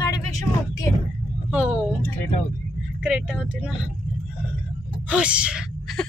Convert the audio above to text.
गाडीपेक्षा मोठी आहे. हो. क्रेटा होती. क्रेटा होती ना. हुश.